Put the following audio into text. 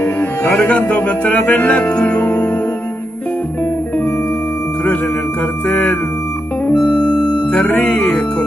cargándome otra vez la cruz. Cruel en el cartel, te ríes.